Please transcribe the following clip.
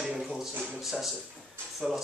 Important and obsessive for a lot.